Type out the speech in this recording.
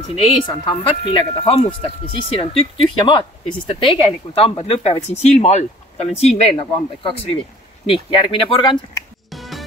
Siin ees on hambad, millega ta hammustab, ja siis siin on tükk tühja maad ja siis ta tegelikult hambad lõpevad siin silma all. Tal on siin veel nagu hambaid, kaks rivi. Nii, järgmine porgand.